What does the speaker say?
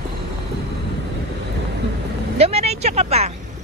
Dumiretso ka pa.